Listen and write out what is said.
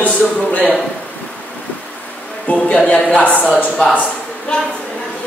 O seu problema, porque a minha graça ela te basta.